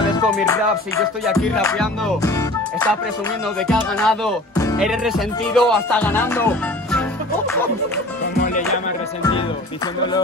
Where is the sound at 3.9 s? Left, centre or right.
Centre.